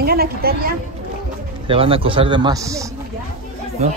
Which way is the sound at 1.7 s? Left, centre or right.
Centre.